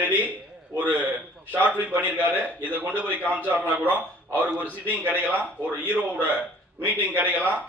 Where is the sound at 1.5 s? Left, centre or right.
Right.